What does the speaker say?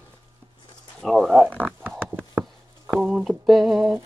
All right. Going to bed.